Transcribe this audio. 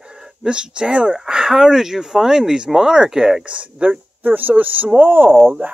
Mr. Taylor, how did you find these monarch eggs? They're so small.